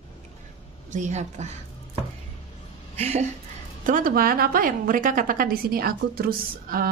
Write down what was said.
Lihatlah. Teman-teman, apa yang mereka katakan di sini, aku terus.